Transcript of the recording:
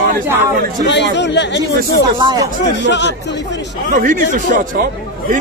Is now running to the Bible. Don't let anyone This is disgusting logic. Shut up till he finishes. No, he needs to shut up. He